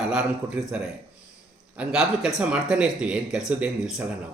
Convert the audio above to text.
Alarm ಕೊಟ್ಟಿರ್ತಾರೆ. ಹಂಗಾದ್ರೂ ಕೆಲಸ ಮಾಡ್ತಾನೆ ಇರ್ತೀವಿ, ಏನು ಕೆಲಸದ್ದೇನು ನಿಲ್ಲಿಸಲ್ಲ ನಾವು.